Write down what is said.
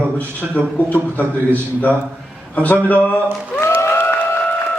추천 좀 꼭 좀 부탁드리겠습니다. 감사합니다.